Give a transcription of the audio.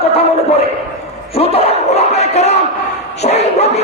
কথা মনে পড়ে। সুতরাং ওলামায়ে কেরাম সেই নবী।